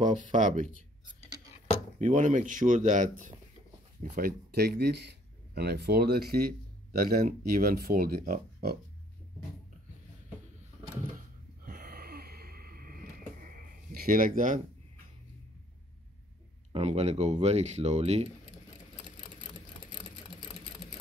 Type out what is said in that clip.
Of fabric. We want to make sure that if I take this and I fold it, see, doesn't even fold it up. Oh. See, like that? I'm going to go very slowly.